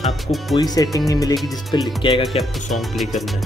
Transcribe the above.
आपको कोई सेटिंग नहीं मिलेगी जिस पर लिख के आएगा कि आपको सॉन्ग प्ले करना है।